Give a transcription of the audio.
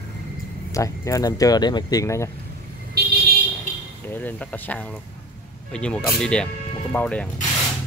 Đây, nếu anh em chơi là để mặt tiền đây nha. Để lên rất là sang luôn, như một âm ly đèn, một cái bao đèn.